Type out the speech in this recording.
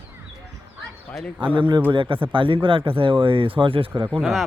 আমি এমনি বলি, একটা আছে পাইলিং করা, একটা আছে ওই সয়েল টেস্ট করা, কোনটা? না।